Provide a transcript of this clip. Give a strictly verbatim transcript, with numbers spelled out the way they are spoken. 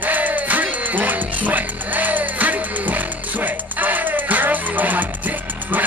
Pretty boy swag. Pretty boy swag. Girls on my dick.